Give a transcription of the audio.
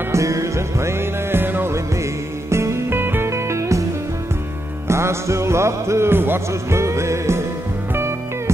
Tears and pain and only me. I still love to watch those movies.